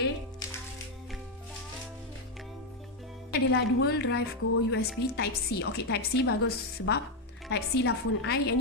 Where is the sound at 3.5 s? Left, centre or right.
Left.